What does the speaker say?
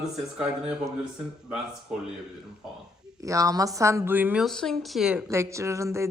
Ses kaydını yapabilirsin, ben skorlayabilirim falan. Ya ama sen duymuyorsun ki lecturer'ın.